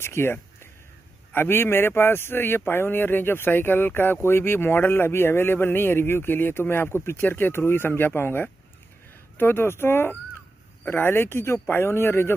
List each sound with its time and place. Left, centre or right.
0.0 s speech: left